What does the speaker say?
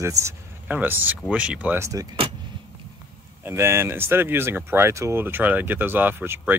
It's kind of a squishy plastic. And then instead of using a pry tool to try to get those off, which break